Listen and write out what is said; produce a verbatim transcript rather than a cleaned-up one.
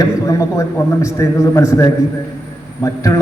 നമുക്ക് വന്ന മിസ്റ്റേക്കുകൾ മനസ്സിലാക്കി മറ്റുള്ള.